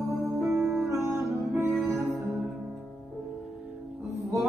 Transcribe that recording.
On a river of